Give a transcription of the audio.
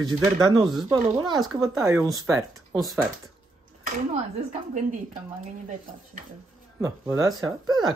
Frigider, dar nu zis, bă, las că vă tai eu un sfert, un sfert. Păi nu, am zis că am gândit, m-am gândit de tot ce trebuie. Nu, vă dați seama? Păi da.